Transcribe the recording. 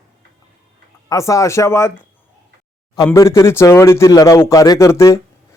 असा आशावाद आंबेडकरी चळवळीतील लढाऊ कार्यकर्ते.